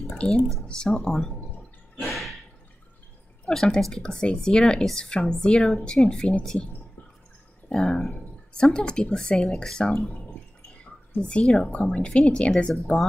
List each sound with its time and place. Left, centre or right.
0.1 s speech: centre
2.0 s a sound: centre
3.4 s speech: centre
7.7 s speech: centre
10.8 s a sound: left
11.9 s speech: left